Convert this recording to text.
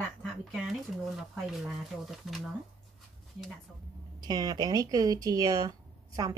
ដាក់ថវិកានេះចំនួន20ដុល្លារចូលទៅក្នុងនោះយើងដាក់សូន្យចាទាំងនេះគឺជាសម្ភា